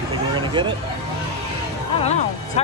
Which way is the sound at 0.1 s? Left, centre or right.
Centre.